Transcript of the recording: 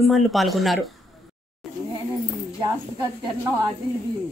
అభిమానులు పాల్గొన్నారు. నేను జాగ్రత్తగా తిన్నాం అది ఇది.